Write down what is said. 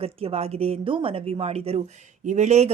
ಅಗತ್ಯವಾಗಿದೆ ಎಂದು ಮನವಿ ಮಾಡಿದರು. ಈ ವೇಳೆ.